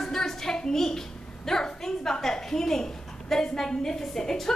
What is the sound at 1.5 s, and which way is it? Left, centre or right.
A woman's voice, centre.